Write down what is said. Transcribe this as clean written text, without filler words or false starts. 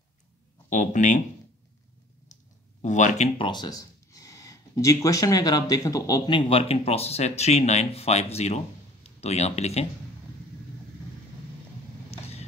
Opening work in process. Ji question में अगर आप देखें तो opening work in process है 3950, तो यहाँ पे लिखें।